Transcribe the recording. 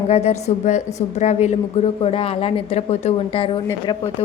గంగాధర్, సుబ్రా వీళ్ళు ముగ్గురు కూడా అలా నిద్రపోతూ ఉంటారు. నిద్రపోతూ.